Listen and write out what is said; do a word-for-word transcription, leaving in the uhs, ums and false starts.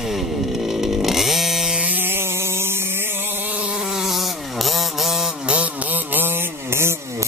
(no speech)